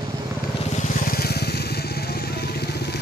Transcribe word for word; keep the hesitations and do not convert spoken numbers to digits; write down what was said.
(no speech)